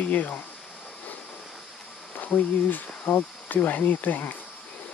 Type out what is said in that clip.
You. Please, I'll do anything.